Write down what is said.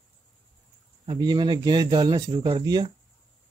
अभी ये मैंने गैस डालना शुरू कर दिया।